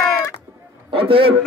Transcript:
অতএব।